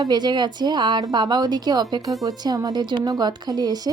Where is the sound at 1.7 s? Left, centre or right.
Right.